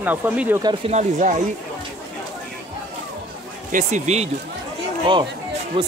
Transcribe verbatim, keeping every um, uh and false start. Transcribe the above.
Família, eu quero finalizar aí esse vídeo. Ó, você